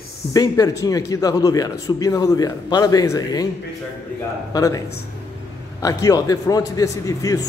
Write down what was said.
Bem pertinho aqui da rodoviária, subindo a rodoviária. Parabéns aí, hein? Obrigado. Parabéns. Aqui, ó, de frente desse edifício.